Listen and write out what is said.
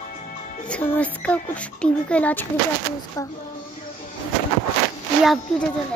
तो मैं इसका कुछ टीबी का इलाज करके आता हूँ इसका। ये आपकी वजह से।